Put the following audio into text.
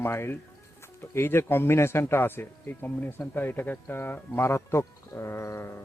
Mild. তো এই যে কম্বিনেশনটা আছে, এই কম্বিনেশনটা এটাকে একটা মারাত্মক।